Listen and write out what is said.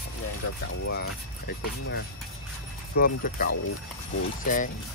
Thắp nhang cho cậu để cúng cơm cho cậu buổi sáng.